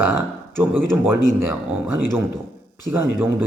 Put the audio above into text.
좀 여기 좀 멀리 있네요. 한 이 정도. P가 한 이 정도.